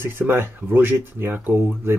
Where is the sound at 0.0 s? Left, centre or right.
Right.